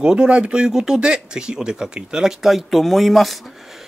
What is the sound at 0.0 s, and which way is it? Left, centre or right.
Speech, centre.